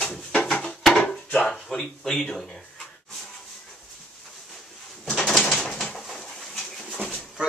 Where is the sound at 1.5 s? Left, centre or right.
Centre.